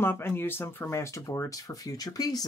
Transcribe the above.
Up and use them for masterboards for future pieces.